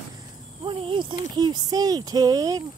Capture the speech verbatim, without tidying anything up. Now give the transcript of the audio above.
What do you think you see, Tig?